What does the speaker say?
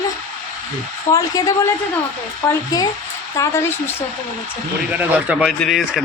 ফল খেতে বলেছে তোমাকে, ফল খেয়ে তাড়াতাড়ি সুস্থ হতে বলেছে। ঘড়ি কাটা 10:35।